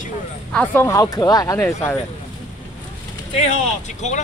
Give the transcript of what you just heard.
阿松好可爱，按呢会使袂？这吼一箍。